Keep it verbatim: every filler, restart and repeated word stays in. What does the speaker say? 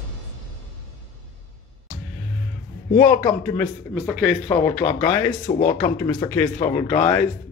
Welcome to Mister K's Travel Club, guys. Welcome to Mister K's Travel, guys.